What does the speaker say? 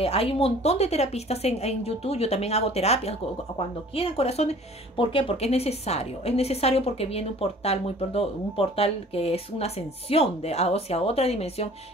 Hay un montón de terapistas en YouTube. Yo también hago terapias cuando quieran, corazones. ¿Por qué? Porque es necesario. Es necesario porque viene un portal muy pronto, un portal que es una ascensión hacia otra dimensión.